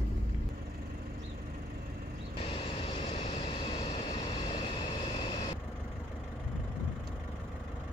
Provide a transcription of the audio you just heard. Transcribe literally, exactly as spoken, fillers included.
(no speech)